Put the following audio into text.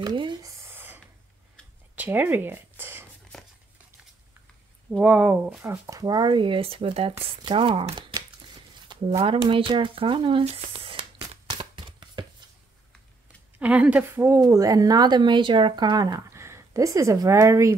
Aquarius, the Chariot. Whoa, Aquarius with that star. A lot of major arcanas. And the Fool, another major arcana. This is a very,